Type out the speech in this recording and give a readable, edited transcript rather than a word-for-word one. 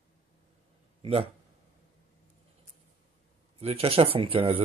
Da. Deci așa funcționează.